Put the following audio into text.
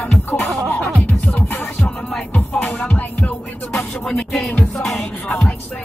The court. I keep it so fresh on the microphone. I like no interruption when the game is on. I like.